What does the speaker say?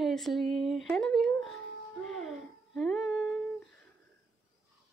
इसलिए, है ना पीहू? हाँ।